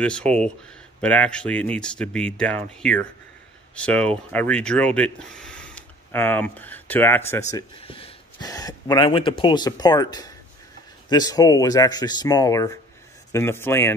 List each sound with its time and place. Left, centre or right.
0.0 s speech: centre
7.5 s speech: left